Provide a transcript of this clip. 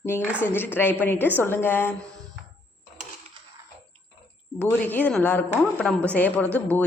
நீங்களும் செஞ்சுட்டு ட்ரை பண்ணிவிட்டு சொல்லுங்கள். பூரிக்கு இது நல்லாயிருக்கும். இப்போ நம்ம செய்ய போகிறது பூரி.